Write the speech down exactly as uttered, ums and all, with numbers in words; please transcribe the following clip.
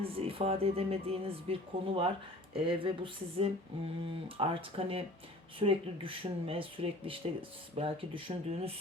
İfade edemediğiniz bir konu var e, ve bu sizi artık hani sürekli düşünme, sürekli işte belki düşündüğünüz.